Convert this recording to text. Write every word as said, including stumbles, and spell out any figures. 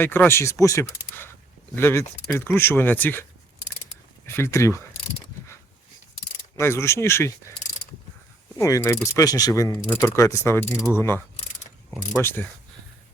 Найкращий спосіб для від... відкручування цих фільтрів. Найзручніший, ну і найбезпечніший, ви не торкаєтесь навіть двигуна. Ось бачите.